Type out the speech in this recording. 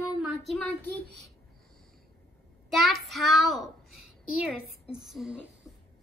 Monkey, monkey. That's how ears.